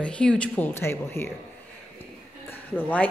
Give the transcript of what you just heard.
A huge pool table here. The light.